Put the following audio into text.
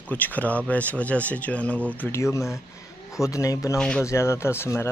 कुछ ख़राब है, इस वजह से जो है ना वो वीडियो मैं ख़ुद नहीं बनाऊंगा, ज़्यादातर सुमैरा।